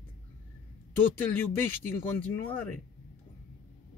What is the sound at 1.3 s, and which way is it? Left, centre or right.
Speech, centre.